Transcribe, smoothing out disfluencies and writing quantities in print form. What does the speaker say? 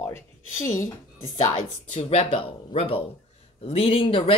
He decides to rebel, leading the Red.